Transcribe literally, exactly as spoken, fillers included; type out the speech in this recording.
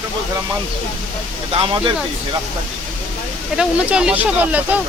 বলছিলাম মানছি, কিন্তু আমাদের কি রাস্তা কি? এটা উনচল্লিশশো বললে তো?